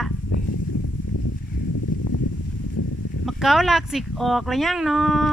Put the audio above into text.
มะเกาลักสิออกแล้วยังนอ